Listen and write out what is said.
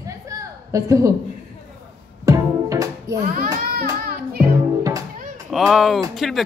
Let's go. Yeah. 아우, 킬베.